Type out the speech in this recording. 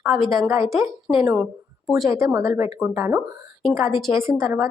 ఆ విధంగా అయితే నేను పూజ అయితే మొదలు పెట్టుకుంటాను. ఇంకా అది చేసిన తర్వాత.